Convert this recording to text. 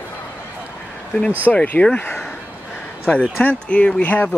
Then inside here, inside the tent here, we have